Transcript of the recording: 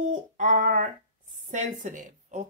are sensitive.